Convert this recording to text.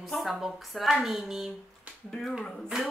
Questa box Panini Blue Rose. Blue.